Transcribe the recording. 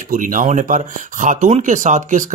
पूरी न होने पर खातून के साथ किस।